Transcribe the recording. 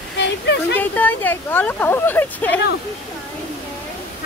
Kuv nce tuaj ces kuv ob lub qhov muag ces.